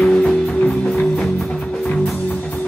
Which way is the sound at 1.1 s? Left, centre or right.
Centre.